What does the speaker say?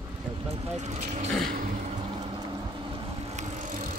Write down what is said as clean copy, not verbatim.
Fight, fight, fight.